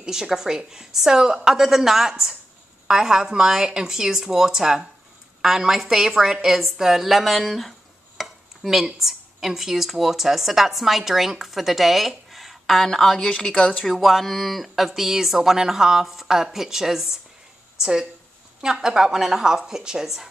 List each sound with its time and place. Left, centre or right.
0.0 s a woman's voice: centre
13.8 s speech: centre
18.6 s speech: centre